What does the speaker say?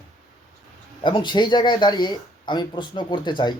এবং সেই জায়গায় দাঁড়িয়ে আমি প্রশ্ন করতে চাই।